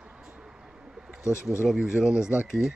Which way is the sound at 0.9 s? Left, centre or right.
Centre.